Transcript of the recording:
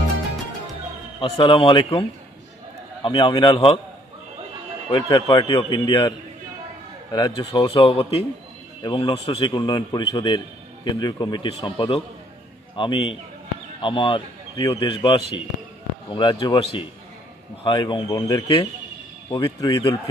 আসসালামু আলাইকুম। আমি Aminal Haque, welfare party of ইন্ডিয়ার রাজ্য সহসভাপতি এবং নস্য শেখ উন্নয়ন পরিষদের কেন্দ্রীয় কমিটির সম্পাদক। আমি আমার প্রিয় দেশবাসী এবং রাজ্যবাসী ভাই এবং বোনদেরকে পবিত্র ঈদ উল।